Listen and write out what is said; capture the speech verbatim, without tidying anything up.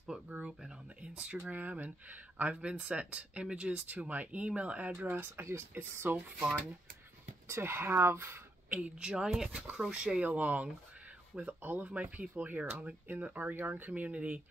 Group and on the Instagram, and I've been sent images to my email address. I just, it's so fun to have a giant crochet along with all of my people here on the in the, our yarn community.